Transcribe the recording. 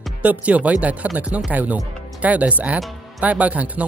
ទើបជាអ្វីដែលស្ថិតនៅក្នុងកែវនោះ។ កែវដែលស្អាត តែបើខាងក្នុង